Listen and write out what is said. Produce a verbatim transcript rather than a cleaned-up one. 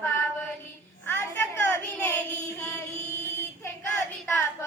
पावली. आता कवीने लिहिली इथे कविता.